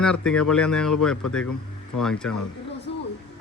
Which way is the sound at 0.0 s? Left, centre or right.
Centre.